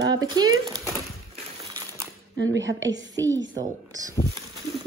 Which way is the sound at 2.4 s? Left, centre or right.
Right.